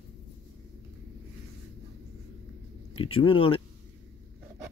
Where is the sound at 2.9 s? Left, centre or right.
Centre.